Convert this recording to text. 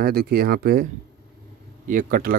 है। देखिए यहाँ पे ये कट।